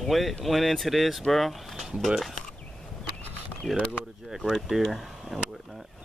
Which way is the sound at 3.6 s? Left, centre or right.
Centre.